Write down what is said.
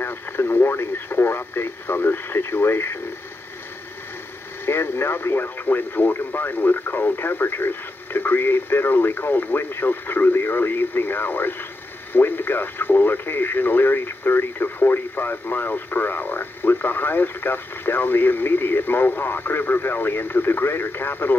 And warnings for updates on this situation. And now the west winds will combine with cold temperatures to create bitterly cold wind chills through the early evening hours. Wind gusts will occasionally reach 30 to 45 miles per hour, with the highest gusts down the immediate Mohawk River Valley into the greater capital.